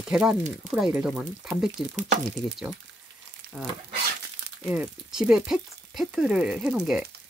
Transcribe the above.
계란 후라이를 넣으면 단백질 보충이 되겠죠. 예, 집에 페트를 해놓은 게.